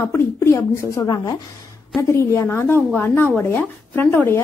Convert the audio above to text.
அப்படி இப்படி அப்படின்னு சொல்லி சொல்றாங்க. என்ன தெரியலையா, நான் தான் உங்க அண்ணாவோடைய ஃப்ரெண்டோடைய.